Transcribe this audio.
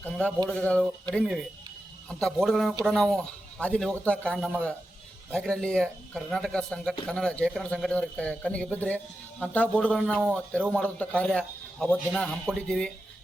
ಕನ್ನಡ ಬೋರ್ಡ್ಗಳು ಕಡಿಮೆ ಇವೆ. ಅಂಥ ಬೋರ್ಡ್ಗಳನ್ನು ಕೂಡ ನಾವು ಹಾದಿಲಿ ಹೋಗ್ತಾ ನಮ್ಮ ಬೈಕ್ನಲ್ಲಿ ಕರ್ನಾಟಕ ಕನ್ನಡ ಜಯ ಕನ್ನಡ ಸಂಘಟನೆ ಕಣ್ಣಿಗೆ ಬಿದ್ದರೆ ಅಂಥ ಬೋರ್ಡ್ಗಳನ್ನು ನಾವು ತೆರವು ಮಾಡುವಂಥ ಕಾರ್ಯ ಅವತ್ತು ದಿನ ಹಮ್ಮಿಕೊಂಡಿದ್ದೀವಿ.